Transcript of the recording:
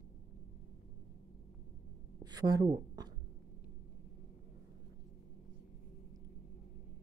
فاروق.